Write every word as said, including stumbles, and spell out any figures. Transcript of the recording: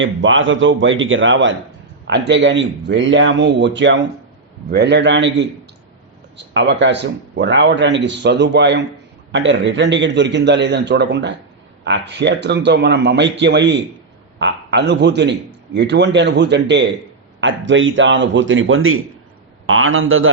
బాధతో బయటికి రావాలి. అంతేగాని వెళ్ళాము వచ్చాము, వెళ్ళడానికి అవకాశం, రావటానికి సదుపాయం అంటే రిటర్న్ టికెట్ దొరికిందా లేదని చూడకుండా ఆ క్షేత్రంతో మనం మమైక్యమయ్యి ఆ అనుభూతిని, ఎటువంటి అనుభూతి అంటే అద్వైతానుభూతిని పొంది ఆనంద.